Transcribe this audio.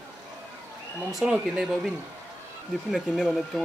Ma mosala okendaki baobini? Depuis nakende banda ntongo.